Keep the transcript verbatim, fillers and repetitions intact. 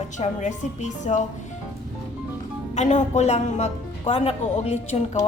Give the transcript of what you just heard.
Cham recipe. So ano ko lang, mag kuan ako og lechon.